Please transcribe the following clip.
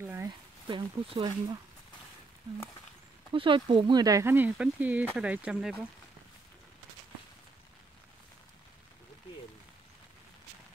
หลาย แปลงผู้ช่วยเห็นบ่ ผู้ช่วยปลูกมื้อใดคะนี่ วันที่เท่าใดจำได้บ่ วันที่